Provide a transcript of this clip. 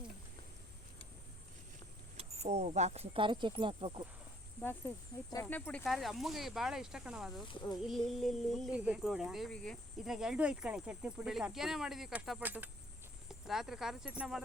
ಓ, box ಖಾರ ಚಟ್ನಿ ಹಾಕ್ಬೇಕು. Box. Chutney ಪುಡಿ ಖಾರ ಅಮ್ಮಗೆ ಭಾಳ ಇಷ್ಟ ಕಣವ ಅದು. ಇಲ್ಲಿ ಇಲ್ಲಿ ಇಲ್ಲಿ ಇಲ್ಲಿ ಇರ್ಬೇಕು ನೋಡಿ. ದೇವಿಗೆ. ಇದ್ರಾಗ ಎರಡು ಐತ್ ಕಣೆ, ಚಟ್ನಿ ಪುಡಿ, ಖಾರ. ಬೆಳಿಗ್ಗೆನೆ ಮಾಡಿದ್ವಿ ಕಷ್ಟಪಟ್ಟು, ರಾತ್ರಿ ಖಾರ ಚಟ್ನಿ.